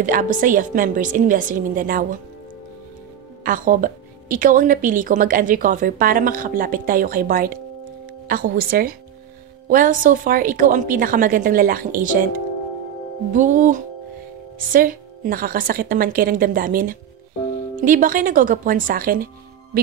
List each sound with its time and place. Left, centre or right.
0.0 s a woman's voice: right
3.4 s a woman's voice: right